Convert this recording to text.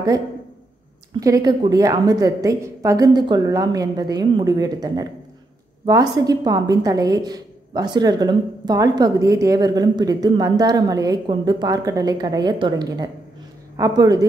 கிடைக்கக்கூடிய அமிர்தத்தை பகிர்ந்து கொள்ளலாம் என்பதையும் முடிவெடுத்தனர். வாசுகி பாம்பின் தலையை அசுரர்களும் வால் பகுதியை தேவர்களும் பிடித்து மந்தார மலையை கொண்டு பாற்கடலை கடைய தொடங்கினர். அப்பொழுது